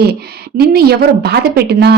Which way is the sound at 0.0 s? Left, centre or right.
Right.